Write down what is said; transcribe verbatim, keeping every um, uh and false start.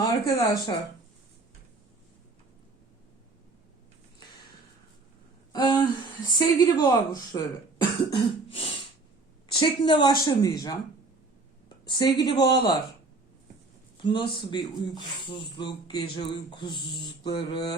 Arkadaşlar. Ee, sevgili boğa burçları. Şeklinde başlamayacağım. Sevgili boğalar. Bu nasıl bir uykusuzluk, gece uykusuzlukları?